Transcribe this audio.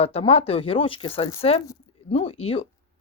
Томати, огірочки, сальце. Ну і